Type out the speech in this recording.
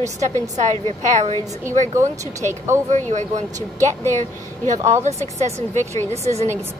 Step inside of your powers. You are going to take over. You are going to get there. You have all the success and victory. This is an